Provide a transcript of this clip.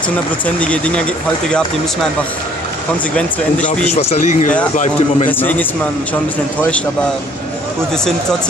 Hundertprozentige Dinger heute gehabt, die müssen wir einfach konsequent zu Ende spielen. Was da liegen bleibt im Moment. Deswegen ist man schon ein bisschen enttäuscht, aber gut, wir sind trotzdem.